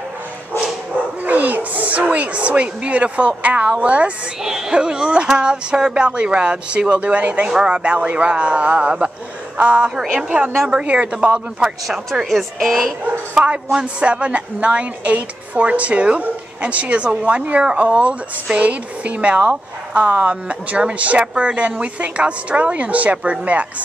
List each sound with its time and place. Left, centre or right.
1.2 s speech: right
4.4 s music: centre
4.7 s speech: centre
12.3 s speech: centre
13.3 s speech: right